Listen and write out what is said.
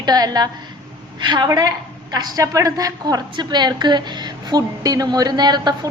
അല്ല, അവിടെ കഷ്ടപ്പെടുന്ന കുറച്ച് പേർക്ക് ഫുഡിനും ഒരു നേരത്തെ.